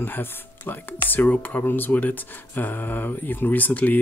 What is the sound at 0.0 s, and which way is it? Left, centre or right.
Speech, left.